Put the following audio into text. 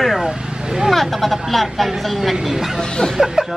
Mata pada pelar kan sel lagi.